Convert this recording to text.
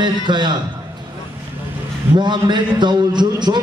Kaya, Muhammed Davulcu çok.